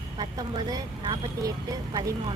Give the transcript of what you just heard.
19 48 13.